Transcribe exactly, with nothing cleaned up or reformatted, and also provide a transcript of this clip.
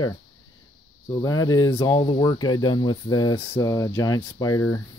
So that is all the work I done with this uh, giant spider.